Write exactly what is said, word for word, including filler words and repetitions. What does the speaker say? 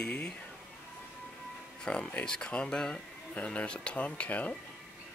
From Ace Combat, and there's a Tomcat.